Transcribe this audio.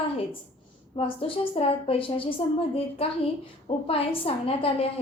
आहेच. वास्तुशास्त्रात पैशाशी संबंधित काही उपाय सांगण्यात आले आहेत.